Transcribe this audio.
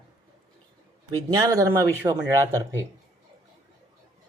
विज्ञानधर्म विश्व मंडळातर्फे.